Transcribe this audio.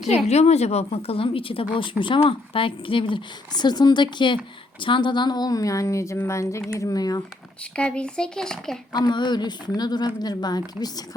Girebiliyor mu acaba bakalım. İçi de boşmuş ama belki girebilir. Sırtındaki çantadan olmuyor anneciğim, bence girmiyor. Çıkabilse keşke. Ama öyle üstünde durabilir belki. Biz